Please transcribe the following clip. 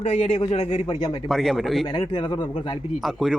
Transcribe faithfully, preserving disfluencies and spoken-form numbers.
ഏടിയെ കുറിച്ച് കയറി പറിക്കാൻ പറ്റും. പറിക്കാൻ പറ്റും. വില കിട്ടുകയില്ലാത്തതുകൊണ്ട് നമുക്ക് താല്പര്യം. ആ കുരു.